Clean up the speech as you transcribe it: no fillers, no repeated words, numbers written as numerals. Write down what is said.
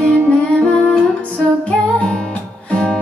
내 마음속에.